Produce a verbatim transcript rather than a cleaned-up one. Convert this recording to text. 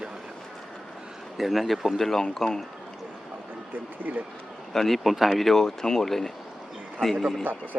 เดี๋ยวนะ เดี๋ยวผมจะลองกล้อง เอาเต็มที่เลย ตอนนี้ผมถ่ายวิดีโอทั้งหมดเลยเนี่ย ถ่ายแล้วก็ นี่ ตัดใส่